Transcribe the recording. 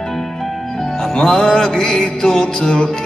A Margitu celky.